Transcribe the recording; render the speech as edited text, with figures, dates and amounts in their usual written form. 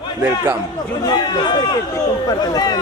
Del campo. Junior Lozano. Gente, comparte la.